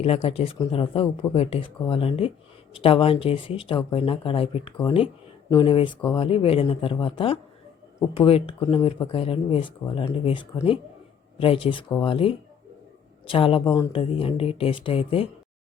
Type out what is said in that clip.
ఇలా కట్ చేసుకున్న తర్వాత ఉప్పు పెట్టేసుకోవాలండి. స్టవ్ ఆన్ చేసి స్టవ్ పైన కడాయి పెట్టుకొని నూనె వేసుకోవాలి. వేడైన తర్వాత ఉప్పు పెట్టుకున్న మిరపకాయలను వేసుకోవాలండి. వేసుకొని ఫ్రై చేసుకోవాలి. చాలా బాగుంటుంది అండి టేస్ట్ అయితే.